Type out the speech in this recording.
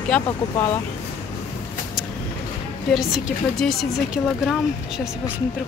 Я покупала персики по 10 за килограмм. Сейчас я посмотрю,